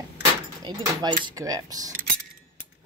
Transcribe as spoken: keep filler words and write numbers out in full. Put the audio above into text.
Maybe the vice grips.